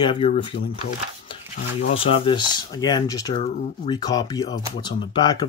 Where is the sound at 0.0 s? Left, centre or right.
Centre.